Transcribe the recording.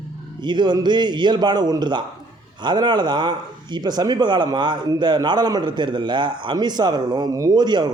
இது வந்து இயல்பான ஒன்று தான். அதனால தான் இப்போ சமீப காலமாக இந்த நாடாளுமன்ற தேர்தலில் அமித்ஷா அவர்களும் மோடி அவர்களும்.